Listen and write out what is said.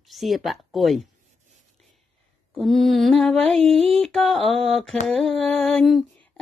សៀបគួយគុណអ្វីក៏ឃើញ។